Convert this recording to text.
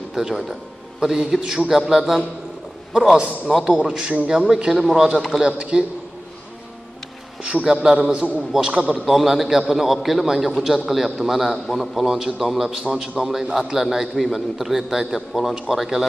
Bitta joyda bir yigit shu gaplardan bir oz noto'g'ri tushunganmi, kelib murojaat qilyaptiki, shu gaplarimizni u boshqa bir domlani gapini olib kelib menga hujjat qilyapti. Mana buni falonchi domla, pistonchi domla, endi atlarini aytmayman, internetda aytyapti, falonchi qorakalar.